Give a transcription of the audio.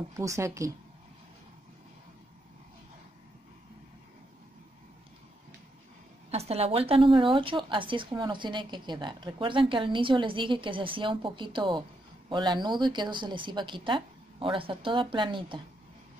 Puse aquí. Hasta la vuelta número 8, así es como nos tiene que quedar. Recuerdan que al inicio les dije que se hacía un poquito holanudo y que eso se les iba a quitar. Ahora está toda planita.